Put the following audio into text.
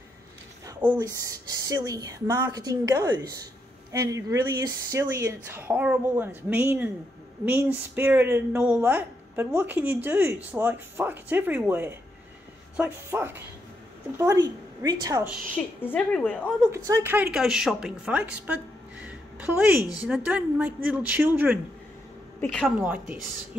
All this silly marketing goes. And it really is silly and it's horrible and it's mean and mean-spirited and all that. But what can you do? It's like, fuck, it's everywhere. It's like, fuck, the bloody retail shit is everywhere. Oh, look, it's okay to go shopping, folks, but please, don't make little children become like this.